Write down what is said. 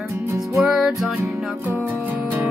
There's words on your knuckles.